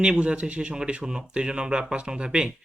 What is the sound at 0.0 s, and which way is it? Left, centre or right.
Speech, centre.